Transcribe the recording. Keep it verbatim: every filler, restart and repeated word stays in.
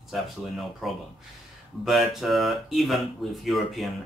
It's absolutely no problem. But uh, even with European